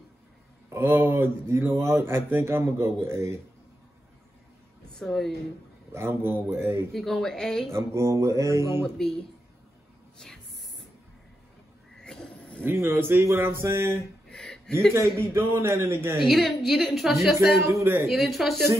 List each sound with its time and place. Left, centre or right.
0.7 s speech: right
4.9 s speech: centre
5.9 s speech: right
6.9 s a woman's voice: centre
7.7 s speech: right
8.8 s a woman's voice: centre
10.1 s hiss: centre
12.0 s a sound: centre
12.6 s speech: right
13.2 s mantra: right
13.5 s speech: right
14.3 s a sound: centre
15.0 s speech: right
16.2 s a woman's voice: centre